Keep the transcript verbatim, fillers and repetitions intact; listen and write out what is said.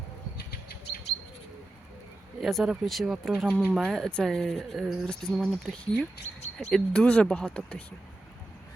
Я зараз включила програму ме- це е, розпізнавання птахів, і дуже багато птахів.